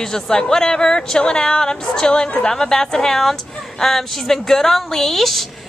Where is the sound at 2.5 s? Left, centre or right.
Centre.